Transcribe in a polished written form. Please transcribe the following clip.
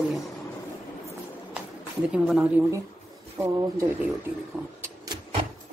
देखिए मैं बना रही हूँ अभी, और जल गई रोटी देखो।